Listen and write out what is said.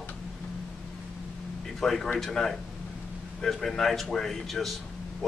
He played great tonight. There's been nights where he just